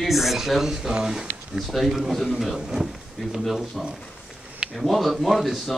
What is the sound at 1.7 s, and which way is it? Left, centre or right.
Speech, centre.